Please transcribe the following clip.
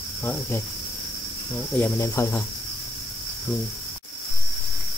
Đó, ok. Đó, bây giờ mình đem phân thôi. Mình.